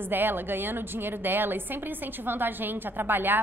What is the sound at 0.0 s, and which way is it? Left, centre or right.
A woman's voice, right.